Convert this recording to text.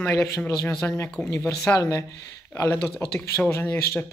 Najlepszym rozwiązaniem jako uniwersalny, ale o tych przełożeniach jeszcze.